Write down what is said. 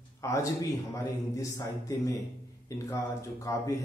आज भी हमारे हिंदी साहित्य में इनका जो काव्य है।